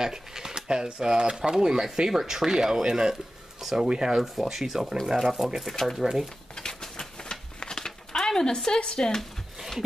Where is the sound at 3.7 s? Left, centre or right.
Centre.